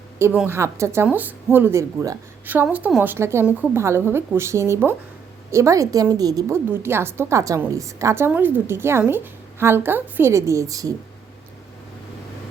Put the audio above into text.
এবং হাফ চা চামচ হলুদের গুঁড়া। সমস্ত মশলাকে আমি খুব ভালোভাবে কষিয়ে নিব। এবার এতে আমি দিয়ে দিব দুইটি আস্ত কাঁচামরিচ। কাঁচামরিচ দুটিকে আমি হালকা ফেলে দিয়েছি।